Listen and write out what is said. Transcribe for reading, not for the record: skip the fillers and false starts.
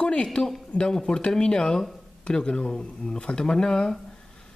Con esto damos por terminado, creo que no nos falta más nada.